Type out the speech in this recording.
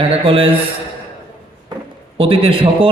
Dhaka college অতীতের সকল।